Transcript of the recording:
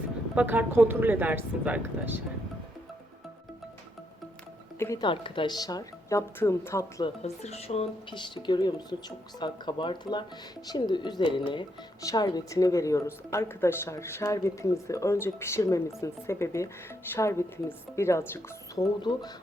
Bakar kontrol edersiniz arkadaşlar. Evet arkadaşlar, yaptığım tatlı hazır, şu an pişti, görüyor musunuz? Çok güzel kabardılar. Şimdi üzerine şerbetini veriyoruz. Arkadaşlar, şerbetimizi önce pişirmemizin sebebi şerbetimiz birazcık soğudu.